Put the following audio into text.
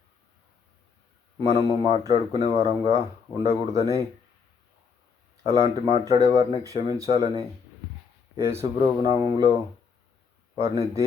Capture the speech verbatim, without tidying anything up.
మనము మాట్లాడుకునే వారంగా ఉండకూడదని, అలాంటి మాట్లాడే వారిని క్షమించాలని, యేసుప్రభు నామంలో వారిని.